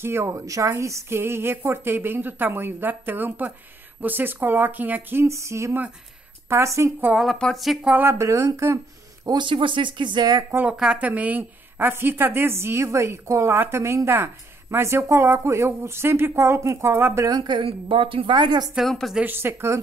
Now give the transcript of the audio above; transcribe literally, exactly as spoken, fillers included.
Aqui, ó, já risquei, recortei bem do tamanho da tampa. Vocês coloquem aqui em cima, passem cola, pode ser cola branca, ou se vocês quiser colocar também a fita adesiva e colar também dá. Mas eu coloco, eu sempre colo com cola branca, eu boto em várias tampas, deixo secando.